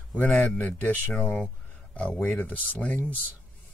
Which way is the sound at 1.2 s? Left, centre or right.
Centre.